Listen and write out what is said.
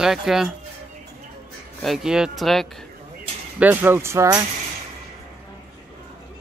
Trekken. Kijk hier, trek. Best loodzwaar.